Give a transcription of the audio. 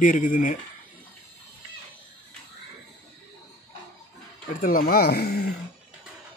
இருக்குதுன்னு எடுத்துடலாமா?